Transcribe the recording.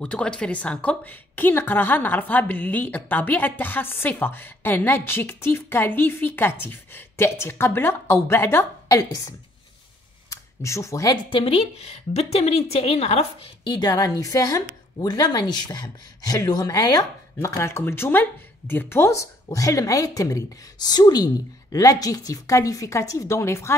وتقعد في رسانكم. كي نقراها نعرفها باللي الطبيعة تاعها الصفة، un adjectif qualificatif، تأتي قبل أو بعد الاسم. نشوفوا هذا التمرين، بالتمرين تاعي نعرف إذا راني فاهم ولا مانيش فاهم. حلوها معايا، نقرا لكم الجمل، دير pause وحل معايا التمرين. Souligne l'adjectif qualificatif dans les phrases.